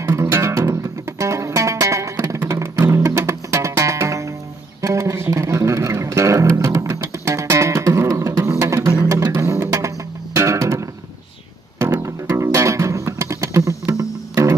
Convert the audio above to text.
(no speech)